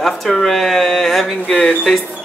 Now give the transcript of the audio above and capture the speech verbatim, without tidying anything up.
After uh, having uh, tasted.